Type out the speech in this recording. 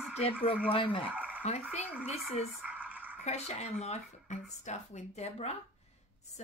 Deborah Womack. I think this is Crochet and Life and Stuff with Deborah.